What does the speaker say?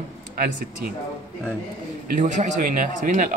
على 60. اللي هو شو حيسوي لنا؟ حيسوي لنا.